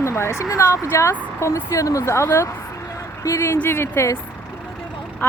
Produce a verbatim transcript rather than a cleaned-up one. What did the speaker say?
Numara. Şimdi ne yapacağız? Komisyonumuzu alıp birinci vites.